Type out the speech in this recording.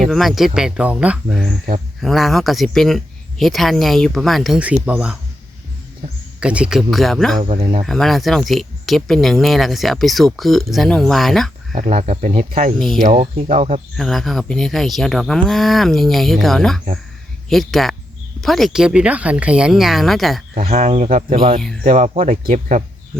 มีประมาณ7-8ดอกเนาะ แม่นครับ ข้างล่างเขาก็สิเป็นเห็ดทานใหญ่อยู่ประมาณถึง10เบาๆก็สิเกือบๆเนาะ บ่ได้นับ มาลางสนองสิเก็บเป็นหนึ่งแน่แล้วก็สิเอาไปสูบคือสนองวาเนาะ หลักๆก็เป็นเห็ดไข่ แม่น เขียวคือเก่าครับ หลักๆเขาก็เป็นเห็ดไข่เขียวดอกงามๆใหญ่ๆคือเก่าเนาะ แม่นครับ เห็ดกะพอได้เก็บอยู่เนาะคันขยันยางเนาะจ้ะ ก็ห่างอยู่ครับ แต่ว่า แม่น แต่ว่าพอได้เก็บครับ